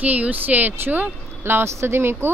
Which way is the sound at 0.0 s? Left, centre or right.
Right.